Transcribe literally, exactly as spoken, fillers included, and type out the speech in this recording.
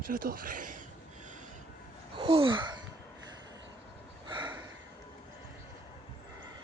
Вже добре. Фух.